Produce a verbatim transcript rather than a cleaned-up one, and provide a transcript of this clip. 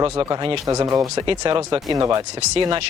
Розвиток органічного землеробства і це розвиток інновацій. Всі наші